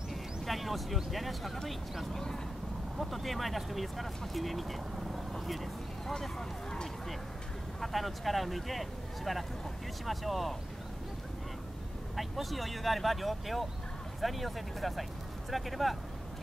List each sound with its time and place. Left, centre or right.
0.1 s speech: centre
6.3 s speech: centre
7.8 s speech: centre
12.2 s speech: centre